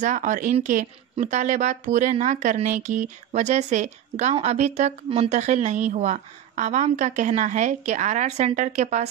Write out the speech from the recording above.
और इनके मुतालबात पूरे ना करने की वजह से गांव अभी तक मुंतकिल नहीं हुआ। आवाम का कहना है कि आरआर सेंटर के पास।